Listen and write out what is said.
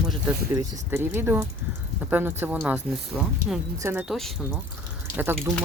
Можете подивитися старі відео. Напевно, це вона знесла. Ну, це не точно, але я так думаю.